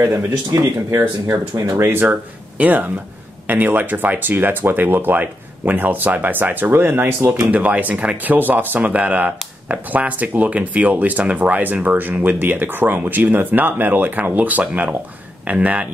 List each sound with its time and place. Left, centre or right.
0.0 s speech: right
1.8 s speech: right
2.5 s speech: right
7.2 s speech: right
7.5 s speech: right